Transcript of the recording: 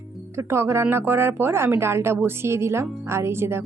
তো টক রান্না করার পর আমি ডালটা বসিয়ে দিলাম। আর এই যে দেখো।